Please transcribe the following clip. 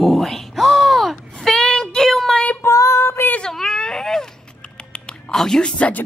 Boy. Oh, thank you, my puppies. Oh, you're such a